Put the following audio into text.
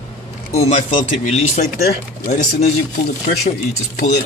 Oh, I felt it release right there. Right as soon as you pull the pressure, you just pull it.